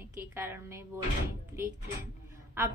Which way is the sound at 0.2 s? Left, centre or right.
Centre.